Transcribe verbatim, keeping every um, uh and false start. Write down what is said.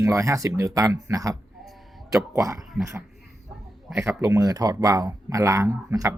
ร้อยห้าสิบ นิวตันนะครับ จบกว่านะครับ ไปครับลงมือถอดวาล์วมาล้างนะครับ